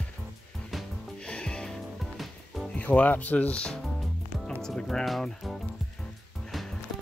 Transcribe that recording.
He collapses onto the ground.